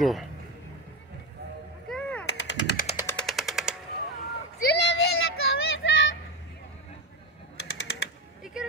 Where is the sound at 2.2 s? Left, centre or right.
Left.